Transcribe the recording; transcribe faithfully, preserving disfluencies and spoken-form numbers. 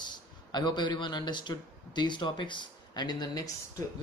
I hope everyone understood these topics, and in the next.